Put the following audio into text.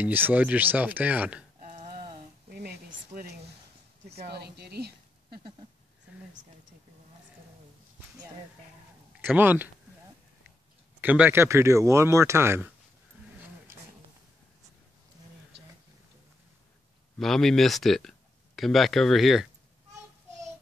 And you slowed yourself down. Oh. We may be splitting to go. Splitting duty. Somebody's got to take her to the hospital and stay at that. Come on. Yeah. Come back up here. Do it one more time. Mommy missed it. Come back over here.